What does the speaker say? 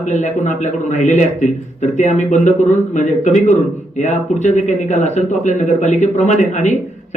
आपल्या लॅकून आपल्याकडून राहिलेले असतील तर ते आम्ही बंद करून, म्हणजे कमी करून या पुढचा जे काही निकाल असेल तो आपल्या नगरपालिकेप्रमाणे आणि.